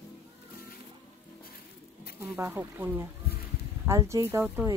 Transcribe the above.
Ang baho po niya. Algae daw to eh.